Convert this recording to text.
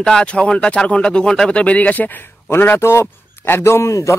6 ঘন্টা, 4 ঘন্টা, 2 ঘন্টার ভেতরে বেরিয়ে গেছে। ওনারা তো একদম।